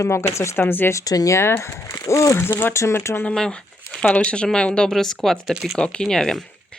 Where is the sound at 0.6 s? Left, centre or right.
Left.